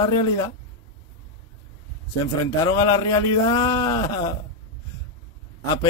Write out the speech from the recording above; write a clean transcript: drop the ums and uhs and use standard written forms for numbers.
La realidad. Se enfrentaron a la realidad. A